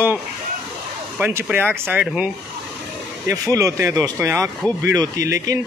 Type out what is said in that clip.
Panchprayag side हूँ, ये full होते हैं दोस्तों, यहाँ खूब भीड़ होती है, लेकिन।